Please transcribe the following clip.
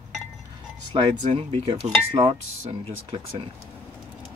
Slides in, be careful of the slots, and just clicks in.